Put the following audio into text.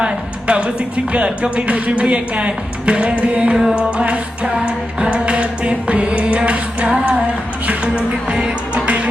แบบว่าสิ่งที่เกิดก็ไม่รู้จะเรียกไง Baby, you're my sky, let me be your sky. ฉันไม่รู้กันดี.